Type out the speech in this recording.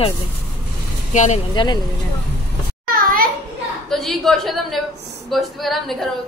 कर दे, क्या लेना, जा ले लेना। तो जी गोश्त वगैरह हमने घर।